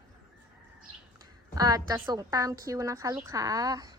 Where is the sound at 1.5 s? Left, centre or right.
Right.